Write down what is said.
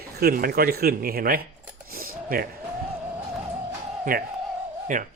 ขึ้นมันก็จะขึ้นนี่เห็นไหม เนี่ย เนี่ย เนี่ย